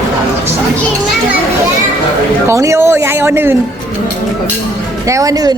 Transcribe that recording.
ของลีโอยายเอาอันอื่น ยายเอาอันอื่น